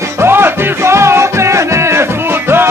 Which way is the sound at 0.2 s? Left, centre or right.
Right.